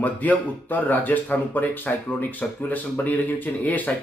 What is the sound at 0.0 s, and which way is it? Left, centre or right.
Speech, left.